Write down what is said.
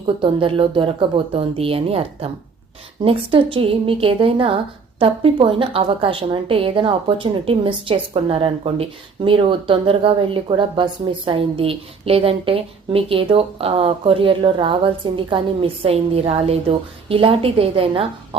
మీకు తొందరలో దొరకబోతోంది అని అర్థం. నెక్స్ట్ వచ్చి మీకు ఏదైనా తప్పిపోయిన అవకాశం, అంటే ఏదైనా ఆపర్చునిటీ మిస్ చేసుకున్నారనుకోండి, మీరు తొందరగా వెళ్ళి కూడా బస్ మిస్ అయింది, లేదంటే మీకు ఏదో కొరియర్లో రావాల్సింది కానీ మిస్ అయింది, రాలేదు, ఇలాంటిది ఏదైనా.